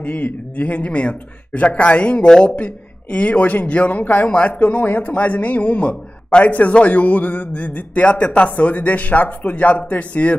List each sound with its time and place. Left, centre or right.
0.0 s a man's voice: left
4.0 s a man's voice: left
4.3 s a man's voice: left
4.6 s a man's voice: left